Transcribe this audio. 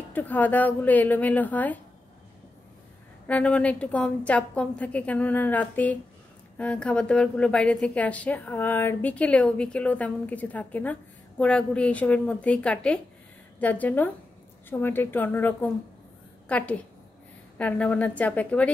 একটু খাওয়া দাওয়াগুলো এলোমেলো হয়, রান্নাবান্না একটু কম, চাপ কম থাকে, কেননা রাতে খাবার দাবারগুলো বাইরে থেকে আসে। আর বিকেলেও তেমন কিছু থাকে না, ঘোরাঘুরি এইসবের মধ্যেই কাটে, যার জন্য সময়টা একটু অন্যরকম কাটে, রান্নাবান্নার চাপ একেবারেই।